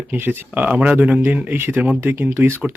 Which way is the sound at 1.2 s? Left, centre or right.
Right.